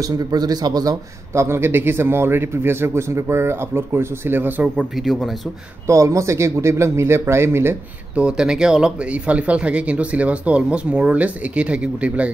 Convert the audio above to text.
Question paper যদি চাব যাওঁ, তো আপোনালোকে দেখিছে মই already previous year question paper upload কৰিছোঁ, চিলেবাছৰ ওপৰত ভিডিঅ' বনাইছোঁ। তো অলমষ্ট একেই, গোটেইবিলাক মিলে, প্ৰায়ে মিলে। তো তেনেকৈ অলপ ইফাল সিফাল থাকে, কিন্তু চিলেবাছটো অলমষ্ট মোৰ লেছ একেই থাকে গোটেইবিলাক।